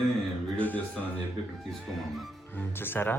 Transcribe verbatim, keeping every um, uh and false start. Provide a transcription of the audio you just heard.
Video తీస్తానని చెప్పి ఇక్కడ తీసుకోమన్నా. ఉమ్, చూసారా?